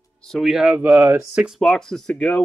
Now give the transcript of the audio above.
So we have 6 boxes to go.